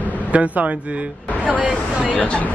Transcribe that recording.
跟上一只是比较轻。